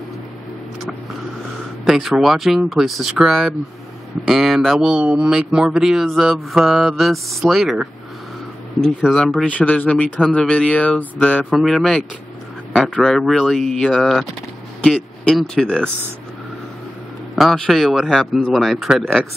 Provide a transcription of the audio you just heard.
Thanks for watching. Please subscribe, and I will make more videos of this later, because I'm pretty sure there's going to be tons of videos that for me to make after I really get into this. I'll show you what happens when I try to exit.